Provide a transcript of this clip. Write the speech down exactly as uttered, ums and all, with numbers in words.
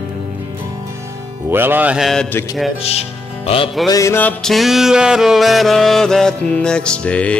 Well, I had to catch a plane up to Atlanta that next day.